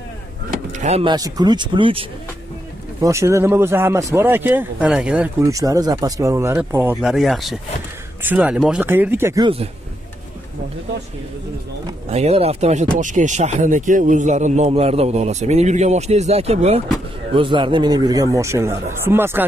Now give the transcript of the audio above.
Hammasi ключ, pluch. Mashinada nima bo'lsa hammasi bor aka. Mana akalar, ключ lari, запаска balonlari, provodlari yaxshi. Tushunarli. Mashina qayerdiki aka o'zi? Mashina Toshkent, o'zimizdan. Akalar, avtomashina Toshkent shahriniki, o'zlari nomlarida xudo xohlasa. Minib yurgan mashinangizda aka bu, o'zlarini minib yurgan mashinalari. Summasi qancha?